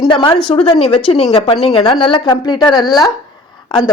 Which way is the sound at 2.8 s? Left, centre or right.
Centre.